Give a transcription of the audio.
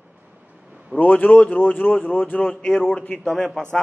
રોજ રોજ રોજ રોજ રોજ રોજ એ રોડથી તમે પસાર.